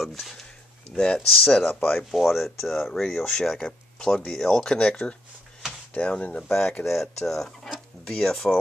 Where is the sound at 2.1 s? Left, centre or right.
Centre.